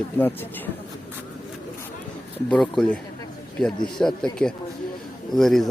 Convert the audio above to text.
15. Брокколі 50 таке вирізане.